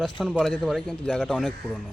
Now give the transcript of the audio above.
স্থান বলা যেতে পারে, কিন্তু জায়গাটা অনেক পুরনো।